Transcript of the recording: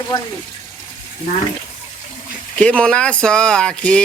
কেমন আছো আখি?